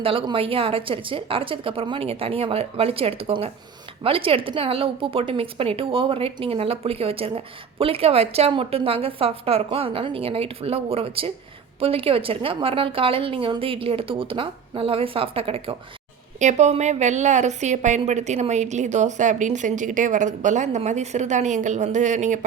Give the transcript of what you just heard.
இந்த அளவுக்கு மையாக அரைச்சிருச்சு. அரைச்சதுக்கப்புறமா நீங்கள் தனியாக வலிச்சு எடுத்துக்கோங்க. வலிச்சு எடுத்துகிட்டு நல்லா உப்பு போட்டு மிக்ஸ் பண்ணிவிட்டு ஓவர் நைட் நீங்கள் நல்லா புளிக்க வச்சுருங்க. புளிக்க வச்சா மட்டும்தாங்க சாஃப்டாக இருக்கும். அதனால் நீங்கள் நைட்டு ஃபுல்லாக ஊற வச்சு புளிக்க வச்சுருங்க. மறுநாள் காலையில் நீங்கள் வந்து இட்லி எடுத்து ஊற்றுனா நல்லாவே சாஃப்டாக கிடைக்கும். எப்போவுமே வெள்ளை அரிசியை பயன்படுத்தி நம்ம இட்லி தோசை அப்படின்னு செஞ்சுக்கிட்டே வர்றதுக்கு பதிலாக இந்த மாதிரி சிறுதானியங்கள் வந்து நீங்கள்.